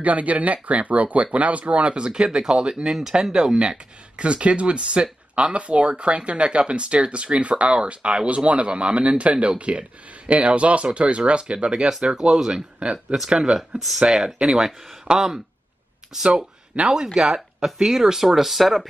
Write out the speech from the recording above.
Gonna get a neck cramp real quick. When I was growing up as a kid, they called it Nintendo neck, because kids would sit on the floor, crank their neck up, and stare at the screen for hours. I was one of them. I'm a Nintendo kid. And I was also a Toys R Us kid, but I guess they're closing. That's sad. Anyway, so now we've got a theater sort of setup.